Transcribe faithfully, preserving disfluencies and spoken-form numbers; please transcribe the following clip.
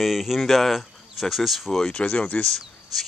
Hinder successful utilization of this.